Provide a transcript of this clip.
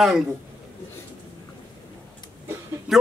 Yangu.